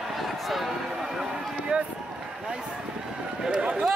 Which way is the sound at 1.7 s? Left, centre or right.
Right.